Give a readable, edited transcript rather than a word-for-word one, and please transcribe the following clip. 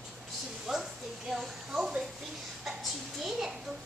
She wants to go home with me, but she didn't.